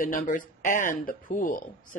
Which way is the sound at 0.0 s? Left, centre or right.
Left.